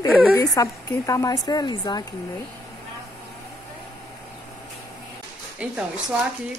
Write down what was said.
Ninguém sabe quem tá mais feliz aqui, né? Então, estou aqui.